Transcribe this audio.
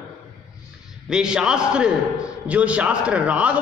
वे शास्त्र जो शास्त्र राग।